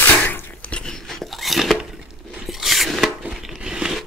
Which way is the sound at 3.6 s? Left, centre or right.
Centre.